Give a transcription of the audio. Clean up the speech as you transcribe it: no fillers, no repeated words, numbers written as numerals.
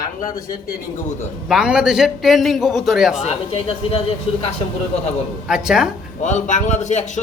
বাংলাদেশের ট্রেনিং কবুতর। বাংলাদেশের ট্রেন্ডিং কবুতরে আছে। আমি চাইতাছি না যে শুধু কাশিমপুরের কথা বলবো। আচ্ছা। অল বাংলাদেশে 100।